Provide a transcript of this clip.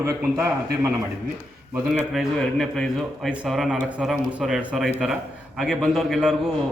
ಕೊಡಬೇಕು ಅಂತ ತೀರ್ಮಾನ ಮಾಡಿದ್ವಿ. ಮೊದಲನೇ ಪ್ರೈಸು, ಎರಡನೇ ಪ್ರೈಸು 5,000, 4,000, 3,000, 2,000 ಈ ಥರ. ಹಾಗೆ ಬಂದವ್ರಿಗೆಲ್ಲರಿಗೂ.